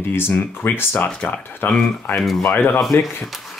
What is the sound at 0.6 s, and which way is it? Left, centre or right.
Speech, left.